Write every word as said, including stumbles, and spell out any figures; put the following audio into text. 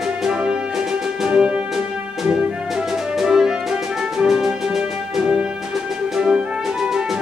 (no speech)